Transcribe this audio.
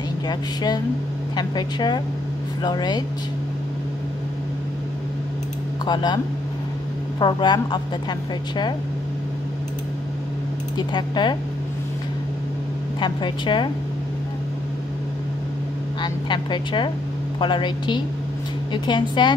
Injection, temperature, flow rate, column, program of the temperature, detector, temperature, and temperature, polarity. You can send.